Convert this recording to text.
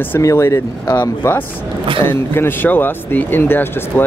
Simulated bus and gonna show us the in-dash display.